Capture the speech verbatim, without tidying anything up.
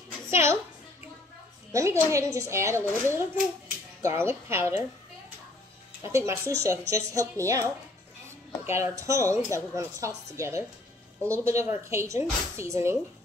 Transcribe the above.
So let me go ahead and just add a little bit of the garlic powder. I think my sous chef just helped me out. We got our tongs that we're gonna toss together. A little bit of our Cajun seasoning.